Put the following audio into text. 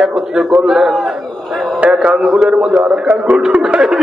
একত্রিত করলেন, এক আঙ্গুলের মধ্যে আর এক আঙ্গুল ঢুকাই।